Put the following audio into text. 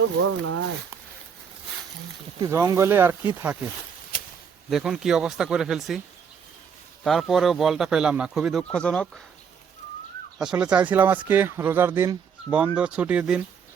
বল নাই। একটি জঙ্গলে আর কি থাকে, দেখুন কি অবস্থা করে ফেলছি, তারপরেও বলটা পেলাম না, খুবই দুঃখজনক। আসলে চাইছিলাম আজকে রোজার দিন, বন্ধ ছুটির দিন,